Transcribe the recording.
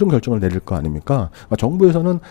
결정을 내릴 거 아닙니까? 그러니까 정부에서는